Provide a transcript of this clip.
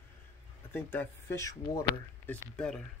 I think that fish water is better.